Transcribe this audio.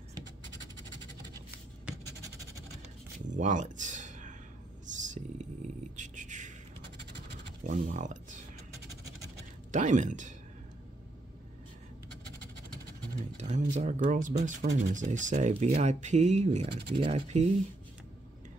Wallet. Let's see. One wallet. Diamond. All right, diamonds are a girl's best friend, as they say. VIP. We got a VIP.